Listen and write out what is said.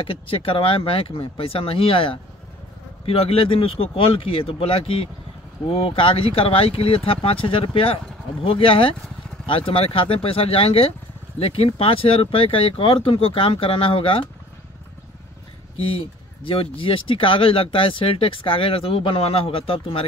के चेक करवाएं बैंक में, पैसा नहीं आया। फिर अगले दिन उसको कॉल किए तो बोला कि वो कागजी कार्रवाई के लिए था 5,000 रुपया, अब हो गया है, आज तुम्हारे खाते में पैसा जाएंगे, लेकिन 5,000 रुपये का एक और तुमको काम कराना होगा कि जो जीएसटी कागज़ लगता है, सेल टैक्स कागज़ लगता है, वो बनवाना होगा, तब तुम्हारे।